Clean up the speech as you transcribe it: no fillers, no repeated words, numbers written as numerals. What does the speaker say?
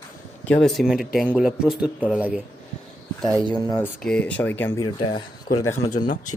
কীভাবে সিমেন্টের ট্যাঙ্কগুলো প্রস্তুত করা লাগে। তাই জন্য আজকে সবাইকে আমি ভিডিওটা করে দেখানোর জন্য।